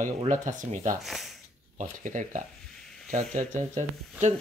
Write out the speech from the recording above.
올라탔습니다. 어떻게 될까? 짜짜짜짠 짠!